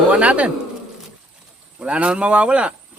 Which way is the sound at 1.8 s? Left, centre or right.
Centre.